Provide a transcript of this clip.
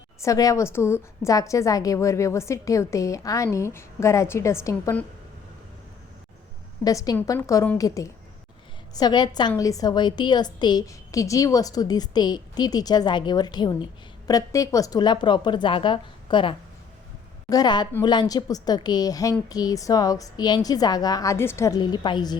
सगळ्या वस्तू जागच्या जागेवर व्यवस्थित ठेवते आणि घराची डस्टिंग पण करून घेते. सगळ्यात चांगली सवय ती असते की जी वस्तू दिसते ती तिच्या जागेवर ठेवणे. प्रत्येक वस्तूला प्रॉपर जागा करा. घरात मुलांची पुस्तके, हँकी, सॉक्स यांची जागा आधीच ठरलेली पाहिजे.